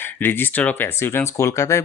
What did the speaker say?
Register of assurance, Kolkata.